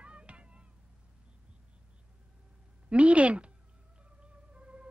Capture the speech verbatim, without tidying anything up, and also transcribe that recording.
Miren.